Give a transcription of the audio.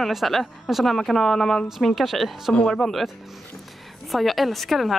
Istället. En sån här man kan ha när man sminkar sig, som hårband, du vet. Fan, jag älskar den här.